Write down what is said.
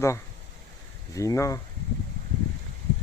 Війна.